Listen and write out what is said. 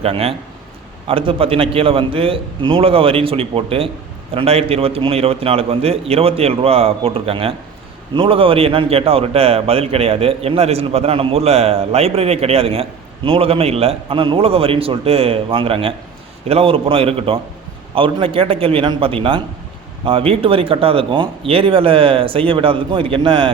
இருக்காங்க. அடுத்து பார்த்தீங்கன்னா கீழே வந்து நூலக வரின்னு சொல்லி போட்டு 2023-24க்கு வந்து 27 ரூபா போட்டிருக்காங்க. நூலக வரி என்னன்னு கேட்டால் அவர்கிட்ட பதில் கிடையாது. என்ன ரீசன் பார்த்தீங்கன்னா நம்ம ஊரில் லைப்ரரியே கிடையாதுங்க, நூலகமே இல்லை. ஆனால் நூலக வரின்னு சொல்லிட்டு வாங்குறாங்க. இதெல்லாம் ஒரு புறம் இருக்கட்டும். அவர்கிட்ட நான் கேட்ட கேள்வி என்னென்னு பார்த்தீங்கன்னா, வீட்டு வரி கட்டாததுக்கும் ஏரி வேலை செய்ய விடாததுக்கும் இதுக்கு என்ன